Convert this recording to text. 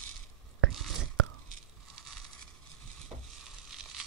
Creamsicle.